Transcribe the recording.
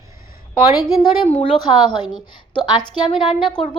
অনেক দিন ধরে মূলো খাওয়া হয়নি, তো আজকে আমি রান্না করব।